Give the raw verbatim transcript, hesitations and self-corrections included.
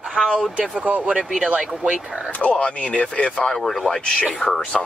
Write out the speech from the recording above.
How difficult would it be to, like, wake her? Well, I mean, if, if I were to, like, shake her or something.